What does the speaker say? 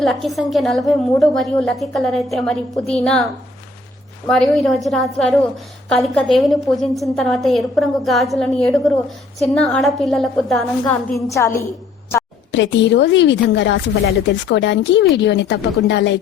Lucky సంఖ్య 43 మరియు lucky colour అయితే మరి పుదీనా. మరియు ఈరోజు రాశివారు కాళికాదేవిని పూజించిన తర్వాత ఎరుపు రంగు గాజులను 7 చిన్న ఆడపిల్లలకు దానంగా అందించాలి. ప్రతిరోజు ఈ విధంగా రాశి ఫలాలు తెలుసుకోవడానికి వీడియోని తప్పకుండా లైక్.